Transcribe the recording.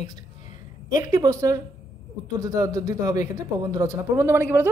Next, একটি প্রশ্নের উত্তর দিতে হবে এক্ষেত্রে প্রবন্ধ রচনা। প্রবন্ধ মানে কি বলতো?